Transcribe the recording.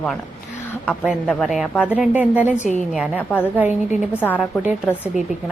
അപ്പോൾ എന്താ പറയുക, അപ്പോൾ അത് രണ്ടും എന്തായാലും ചെയ്യും ഞാൻ. അപ്പോൾ അത് കഴിഞ്ഞിട്ട് ഇനിയിപ്പോൾ സാറാക്കുട്ടിയെ ഡ്രസ്സ് ഇടിപ്പിക്കണം.